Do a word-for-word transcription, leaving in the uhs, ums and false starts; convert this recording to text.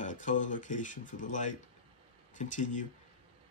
Uh, color location for the light, continue.